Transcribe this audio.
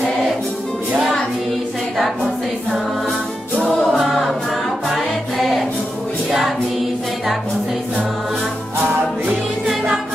E a Virgem da Conceição. Tu ama o Pai Eterno e a Virgem da Conceição. A Virgem da